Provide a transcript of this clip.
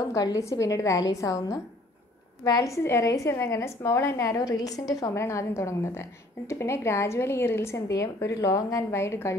ഗള്ളീസ് പിന്നീട് വാലീസ് ആവുന്നു. Valleys arise ചെയ്യുന്നത് എങ്ങനെ? Small and narrow റിൽസിന്റെ ഫോമിലാണ് ആദ്യം തുടങ്ങുന്നത്. എന്നിട്ട് പിന്നെ ഗ്രാജുവലി ഈ റിൽസ് എന്ത് ചെയ്യും? ഒരു long and wide.